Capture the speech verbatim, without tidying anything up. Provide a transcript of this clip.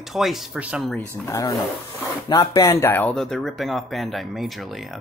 Toys for some reason. I don't know. Not Bandai, although they're ripping off Bandai majorly.